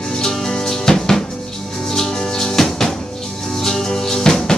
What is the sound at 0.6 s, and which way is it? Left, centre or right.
Drum, centre.